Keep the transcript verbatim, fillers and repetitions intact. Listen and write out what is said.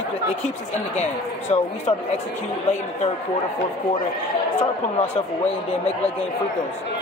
It keeps us in the game. So we started to execute late in the third quarter, fourth quarter, start pulling ourselves away and then make late game free throws.